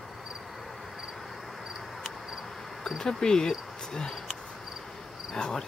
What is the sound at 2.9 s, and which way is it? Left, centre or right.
Speech, centre.